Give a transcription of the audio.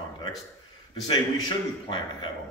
Context to say we shouldn't plan ahead on.